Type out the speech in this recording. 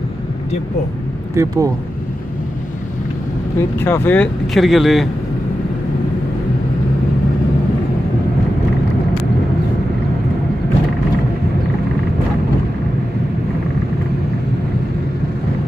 Депо. Депо. Бет кафе киргили.